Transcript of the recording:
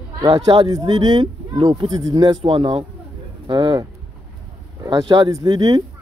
Rashad is leading. No, put it the next one now. Rashad is leading.